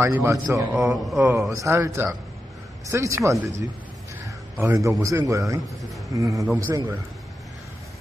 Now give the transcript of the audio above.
많이 맞춰. 살짝. 세게 치면 안 되지. 아, 너무 센 거야. 너무 센 거야.